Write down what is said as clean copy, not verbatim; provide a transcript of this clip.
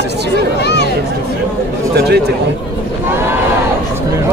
C'est stylé. T'as déjà été?